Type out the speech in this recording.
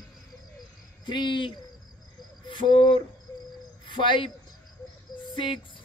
3 4 5 6।